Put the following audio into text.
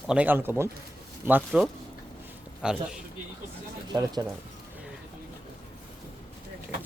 অনেক আনকমন, মাত্র আর 4,500।